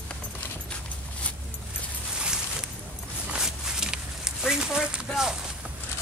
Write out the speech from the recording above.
Bring forth the belt.